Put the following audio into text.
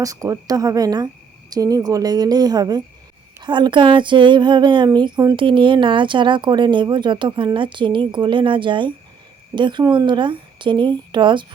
করতে হবে না, চিনি গলে গেলেই হবে। হালকা আঁচে এইভাবে আমি খুন্তি নিয়ে নাড়াচাড়া করে নেব যতক্ষণ না চিনি গলে না যায়। দেখুন বন্ধুরা, চিনি রস।